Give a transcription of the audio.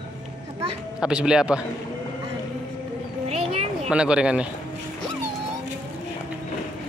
Apa? Habis beli apa? Habis beli gorengan ya. Mana gorengannya? Ini.